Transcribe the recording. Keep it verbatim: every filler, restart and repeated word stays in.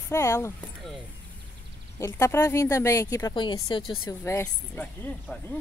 Frello. É. Ele tá pra vir também aqui pra conhecer o tio Silvestre. Tá aqui? Pra vir?